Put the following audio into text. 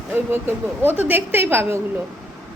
ওই ও তো দেখতেই পাবে ওগুলো।